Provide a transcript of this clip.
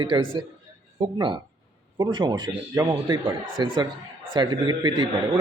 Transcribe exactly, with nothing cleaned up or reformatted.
এটা হয়েছে, হোক না, কোনো সমস্যা নেই, জমা হতেই পারে, সেন্সার সার্টিফিকেট পেতেই পারে। ওরা।